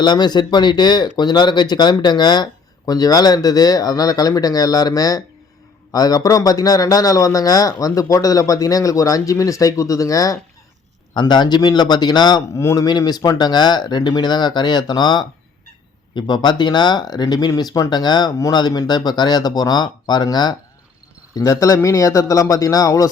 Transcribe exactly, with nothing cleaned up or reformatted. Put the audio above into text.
எல்லாமே செட் பண்ணிவிட்டு கொஞ்ச நேரம் கழிச்சு கிளம்பிட்டேங்க. கொஞ்சம் வேலை இருந்தது, அதனால் கிளம்பிட்டேங்க எல்லாருமே. அதுக்கப்புறம் பார்த்தீங்கன்னா ரெண்டாவது நாள் வந்தேங்க. வந்து போட்டதில் பார்த்தீங்கன்னா எங்களுக்கு ஒரு அஞ்சு மீன் ஸ்ட்ரைக் குத்துதுங்க. அந்த அஞ்சு மீனில் பார்த்தீங்கன்னா மூணு மீன் மிஸ் பண்ணிட்டேங்க. ரெண்டு மீன் தாங்க கரையேற்றணும். இப்போ பார்த்தீங்கன்னா ரெண்டு மீன் மிஸ் பண்ணிட்டேங்க. மூணாவது மீன் தான் இப்போ கரையேற்ற போகிறோம். பாருங்கள், இந்த இடத்துல மீன் ஏற்றுறதெல்லாம் பார்த்தீங்கன்னா அவ்வளோ.